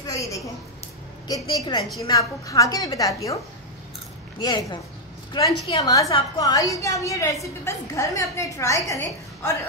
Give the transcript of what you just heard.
ये देखें कितनी क्रंची, मैं आपको खा के भी बताती हूँ। ये देखें क्रंच की आवाज़ आपको आ रही होगी। आप ये रेसिपी बस घर में अपने ट्राई करें और।